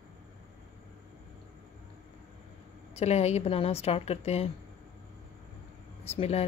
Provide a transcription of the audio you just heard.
चलें आइए बनाना स्टार्ट करते हैं। बिस्मिल्लाह।